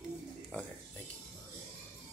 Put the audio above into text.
Okay, thank you.